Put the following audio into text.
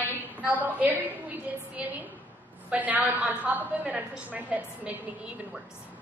Elbow, everything we did standing, but now I'm on top of him and I'm pushing my hips, making it even worse.